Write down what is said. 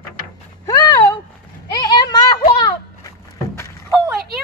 Who is in my home? Who is in